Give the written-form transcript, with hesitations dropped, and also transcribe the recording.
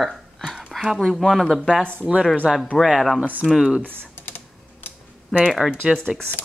Probably one of the best litters I've bred on the Smooths. They are just exquisite.